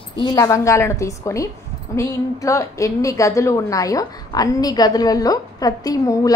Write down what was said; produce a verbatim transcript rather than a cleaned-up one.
ఈ లవంగాలను తీసుకొని మీ ఇంట్లో ఎన్ని గదులు ఉన్నాయో అన్ని గదులలో ప్రతి మూల.